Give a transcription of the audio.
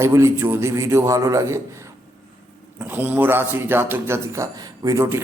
তাই বলি, যদি ভিডিও ভালো লাগে কুম্ভ রাশির জাতক জাতিকা ভিডিওটি।